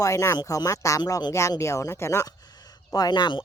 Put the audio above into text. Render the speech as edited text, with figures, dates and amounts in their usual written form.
ล่อยน้ำเข้ามาตามร่องอย่างเดียวนะจ๊ะเนาะ ปล่อยน้ำ